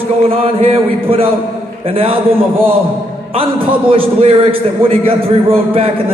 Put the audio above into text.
Going on here, we put out an album of all unpublished lyrics that Woody Guthrie wrote back in the